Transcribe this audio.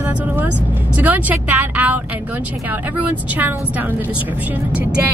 That's what it was. So go and check that out and go and check out everyone's channels down in the description. Today.